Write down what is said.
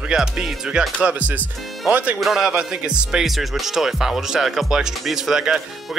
We got beads, we got clevises. The only thing we don't have, I think, is spacers, which is totally fine. We'll just add a couple extra beads for that guy. We